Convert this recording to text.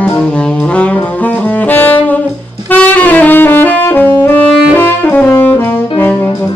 (no speech)